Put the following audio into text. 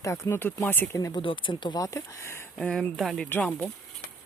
Так, ну тут масіки не буду акцентувати. Далі джамбо.